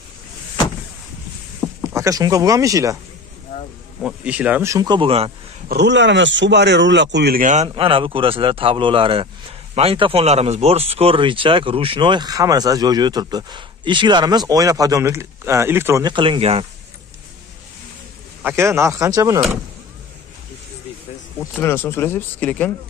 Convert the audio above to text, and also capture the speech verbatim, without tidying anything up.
Aka, шумка bo'lganmi eshiklar? Eshiklarimiz шумка bo'lgan. Rullarimiz Subaru rullar qo'yilgan. Mana bu ko'rasizlar tablolari. Magnitofonlarimiz bor, skor richak, ручной, hamma narsasi joy-joyida turibdi. Eshiklarimiz oyna подъемник elektronlik qilingan. Aka, narxi qancha buni? o'ttiz million so'm so'rayapsiz, lekin.